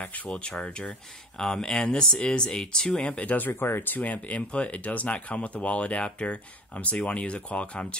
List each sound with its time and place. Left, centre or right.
0.3 s speech: left
3.2 s speech: left
3.9 s speech: left